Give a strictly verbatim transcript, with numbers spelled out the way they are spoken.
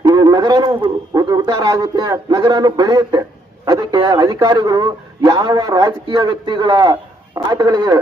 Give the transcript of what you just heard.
ಈ ನಗರನೂ ಉ- ಉದ್ಧಾರ ಆಗುತ್ತೆ, ನಗರನೂ ಬೆಳೆಯುತ್ತೆ. ಅದಕ್ಕೆ ಅಧಿಕಾರಿಗಳು ಯಾವ ರಾಜಕೀಯ ವ್ಯಕ್ತಿಗಳ ಆಟಗಳಿಗೆ.